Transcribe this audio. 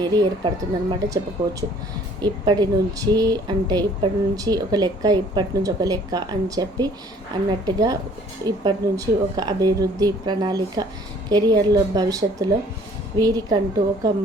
ఏర్పడుతుందన్నమాట చెప్పుకోవచ్చు. ఇప్పటి నుంచి అంటే ఇప్పటి నుంచి ఒక లెక్క, ఇప్పటి నుంచి ఒక లెక్క అని చెప్పి అన్నట్టుగా ఇప్పటి నుంచి ఒక అభివృద్ధి ప్రణాళిక కెరియర్లో భవిష్యత్తులో వీరికంటూ ఒక.